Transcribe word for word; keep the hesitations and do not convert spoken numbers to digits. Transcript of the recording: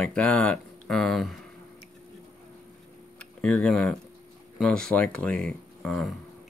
Like that, um, you're gonna most likely um,